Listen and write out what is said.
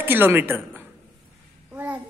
Kilometre.